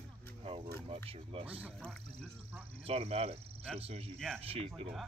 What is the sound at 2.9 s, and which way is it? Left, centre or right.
Speech, right.